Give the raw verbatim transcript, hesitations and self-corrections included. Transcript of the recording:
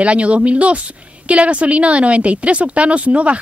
El año dos mil dos, que la gasolina de noventa y tres octanos no bajaba.